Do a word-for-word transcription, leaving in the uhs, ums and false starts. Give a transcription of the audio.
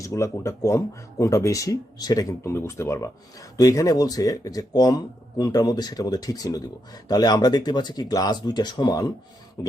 জিনিসগুলো কোনটা কম, কোনটা বেশি, সেটা কিন্তু তুমি বুঝতে পারবা। তো এখানে বলছে যে কম কোনটার মধ্যে, সেটার মধ্যে ঠিক চিহ্ন দিব। তাহলে আমরা দেখতে পাচ্ছি কি, গ্লাস দুইটা সমান।